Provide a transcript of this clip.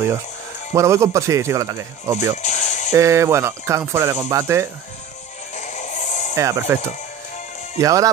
Dios. Bueno, voy con... Sí, sigo el ataque, obvio. Bueno, Kang fuera de combate. Perfecto. Y ahora